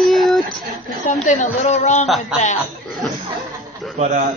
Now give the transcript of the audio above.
There's something a little wrong with that. But